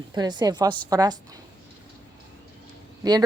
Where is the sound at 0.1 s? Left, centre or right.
Centre.